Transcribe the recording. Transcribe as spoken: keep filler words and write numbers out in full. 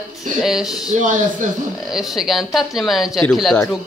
És, Jaj, ezt, ezt és igen, tehát hogy a menedzser ki lett Kirúgták.